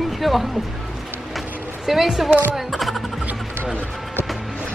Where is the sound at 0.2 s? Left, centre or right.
Centre.